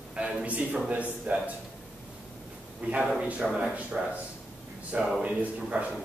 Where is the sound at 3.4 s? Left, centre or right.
Centre.